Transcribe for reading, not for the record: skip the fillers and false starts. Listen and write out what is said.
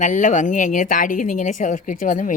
നല്ല ഭംഗിയാണ് ഇങ്ങനെ താടിയിൽ നിന്ന് ഇങ്ങനെ ശോഷിച്ച് വന്ന്.